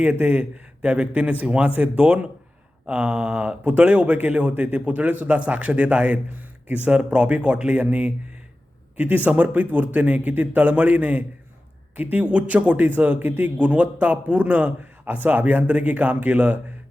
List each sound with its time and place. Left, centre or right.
0.0 s a man's voice: right
2.8 s a man's voice: right